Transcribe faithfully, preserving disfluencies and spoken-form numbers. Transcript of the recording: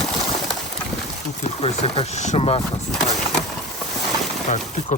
Tu tylko jest jakaś szmata, słuchajcie. Tak, tylko.